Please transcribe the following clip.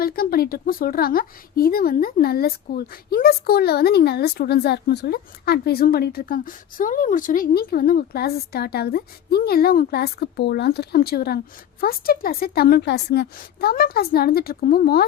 Welcome பண்ணிட்டு இருக்கும் சொல்கிறாங்க, இது வந்து நல்ல ஸ்கூல், இந்த ஸ்கூலில் வந்து நீங்கள் நல்ல ஸ்டூடெண்ட்ஸாக இருக்கணும்னு சொல்லி அட்வைஸும் பண்ணிட்டு இருக்காங்க. சொல்லி முடிச்சோடனே இன்றைக்கி வந்து உங்கள் கிளாஸ் ஸ்டார்ட் ஆகுது, நீங்கள் எல்லாம் உங்கள் கிளாஸ்க்கு போகலான்னு சொல்லி அனுப்பிச்சி விட்றாங்க. ஃபஸ்ட்டு கிளாஸே தமிழ் கிளாஸுங்க. தமிழ் கிளாஸ் நடந்துட்டு இருக்கும்போது.